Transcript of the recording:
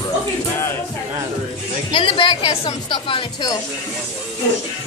And the back has some stuff on it too.